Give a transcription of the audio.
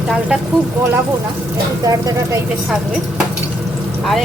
ডালটা খুব গলাবো না, একটু দাঁড় টাইপের থাকবে। আর